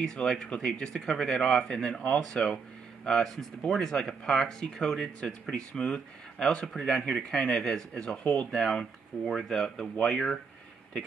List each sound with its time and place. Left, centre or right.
0.1 s speech: centre
8.2 s speech: left
8.5 s speech: centre